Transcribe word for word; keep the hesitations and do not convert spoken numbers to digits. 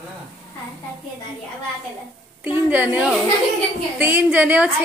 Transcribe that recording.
तीन जने हो, तीन जने हो।